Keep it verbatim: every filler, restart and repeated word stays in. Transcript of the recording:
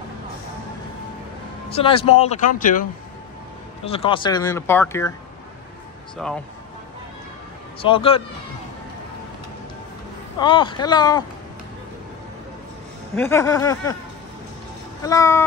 It's a nice mall to come to. Doesn't cost anything to park here. So, it's all good. Oh, hello. Hello.